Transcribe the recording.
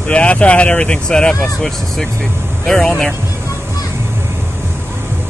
Yeah, after I had everything set up, I switched to 60. They're on there.